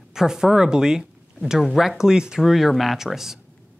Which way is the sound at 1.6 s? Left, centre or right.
Centre.